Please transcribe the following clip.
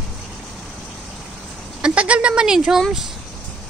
Ang tagal naman ni Joms.